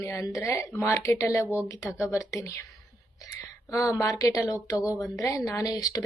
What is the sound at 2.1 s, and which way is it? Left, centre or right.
Speech, left.